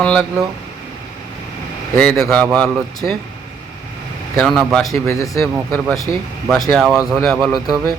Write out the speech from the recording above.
লাগলো। এই দেখো আবার লড়ছে, কেননা বাঁশি বেজেছে, মুখের বাঁশি, বাঁশি আওয়াজ হলে আবার লইতে হবে।